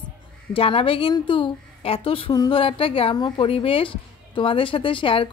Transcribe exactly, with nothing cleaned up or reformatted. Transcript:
জানাবে কিন্তু। এত সুন্দর একটা গ্রাম্য পরিবেশ তোমাদের সাথে শেয়ার।